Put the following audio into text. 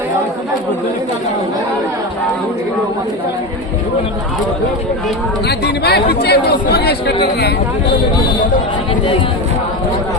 దీని.